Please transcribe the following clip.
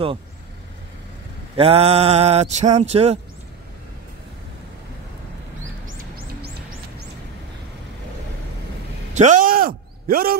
야, 참, 자, 여러분.